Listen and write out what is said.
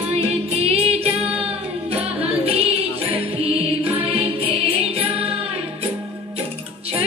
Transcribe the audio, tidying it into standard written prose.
के जाय।